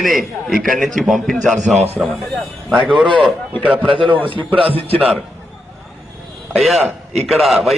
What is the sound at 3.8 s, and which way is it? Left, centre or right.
Speech, right.